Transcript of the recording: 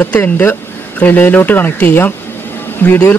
അടുത്ത end റിലേയിലോട്ട് connect ചെയ്യാം. വീഡിയോയിൽ.